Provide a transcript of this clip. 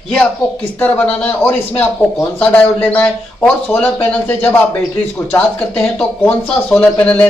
ये आपको किस तरह बनाना है और इसमें आपको कौन सा डायोड लेना है और सोलर पैनल से जब आप बैटरीज को चार्ज करते हैं तो कौन सा सोलर पैनल।